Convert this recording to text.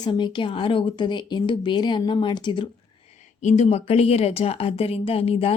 ಸಮಯಕ್ಕೆ ಆರೋಗುತ್ತದೆ ಎಂದು ಬೇರೆ ಅನ್ನ ಮಾಡ್ತಿದ್ರು. ಇಂದು ಮಕ್ಕಳಿಗೆ ರಜಾ, ಆದ್ದರಿಂದ ನಿಧಾನ.